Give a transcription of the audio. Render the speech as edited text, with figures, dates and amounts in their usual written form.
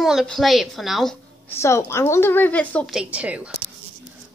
Want to play it for now. So I wonder if it's update 2.